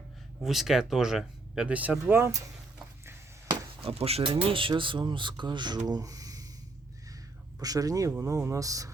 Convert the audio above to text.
Вузьке теж 52. А по ширині зараз вам скажу. По ширині воно у нас.